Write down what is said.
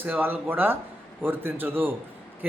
వాళ్ళకు కూడా వర్తించదు.